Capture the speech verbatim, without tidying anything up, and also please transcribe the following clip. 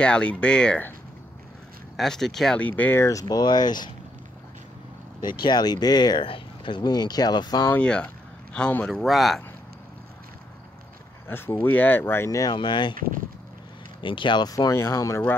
Cali Bear. That's the Cali Bears, boys. The Cali Bear. Because we in California, home of the rock. That's where we at right now, man. In California, home of the rock.